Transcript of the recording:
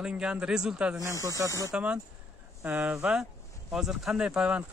Qilingan rezultatini ham ko'rsatib o'taman va hozir qanday payvand.